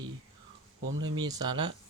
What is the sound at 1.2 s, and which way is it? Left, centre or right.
Speech, centre.